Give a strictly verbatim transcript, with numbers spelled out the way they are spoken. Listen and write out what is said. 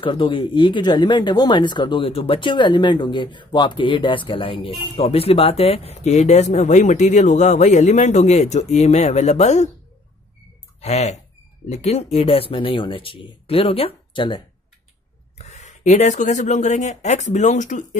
कर दोगे, ए के जो एलिमेंट है वो माइनस कर दोगे, जो बचे हुए एलिमेंट होंगे वो आपके ए डैश कहलाएंगे। तो ऑब्वियसली बात है कि ए डैश में वही मटेरियल होगा, वही एलिमेंट होंगे जो ए में अवेलेबल है, लेकिन ए डैश में नहीं होने चाहिए। क्लियर हो गया? चले ए डैश को कैसे बिलोंग करेंगे? X belongs to.